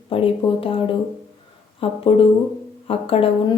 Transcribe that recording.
పడిపోతాడు. అప్పుడు అక్కడ ఉన్న.